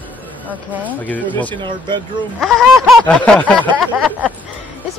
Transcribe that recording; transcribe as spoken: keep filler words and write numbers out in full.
Okay. Put I'll give it more. this in our bedroom. It's